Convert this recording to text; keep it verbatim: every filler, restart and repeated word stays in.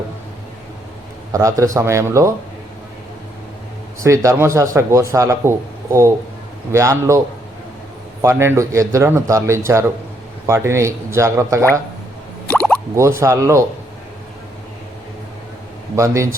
రాత్రి సమయంలో శ్రీ ధర్మశాస్త్ర గోశాలకు ఓ వ్యాన్లో పన్నెండు ఎద్దులను తరలించారు. వాటిని జాగ్రత్తగా గోశాలలో బంధించి.